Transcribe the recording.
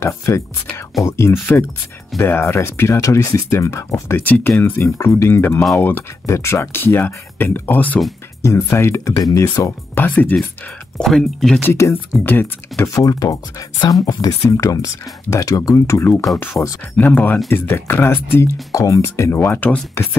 Affects or infects the respiratory system of the chickens, including the mouth, the trachea, and also inside the nasal passages. When your chickens get the fowlpox, some of the symptoms that you are going to look out for. Number one is the crusty combs and wattles. The